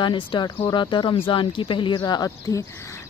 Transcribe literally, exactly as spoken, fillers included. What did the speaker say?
Start हो रहा था, रमज़ान की पहली रात थी।